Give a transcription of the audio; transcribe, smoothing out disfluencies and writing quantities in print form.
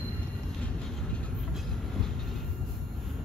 (no speech)